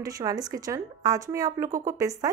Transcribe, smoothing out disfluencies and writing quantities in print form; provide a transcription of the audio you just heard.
To Shivani's kitchen. आज मैं आप लोगों को पिस्ता।